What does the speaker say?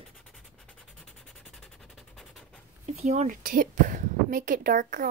If you want a tip, make it darker.